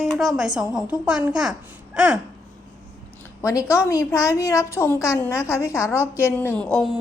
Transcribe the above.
รอบบ่าย 2ของทุกวันค่ะอ่ะ วันนี้ก็มีพระพี่รับชมกันนะคะพี่ขารอบเย็น1องค์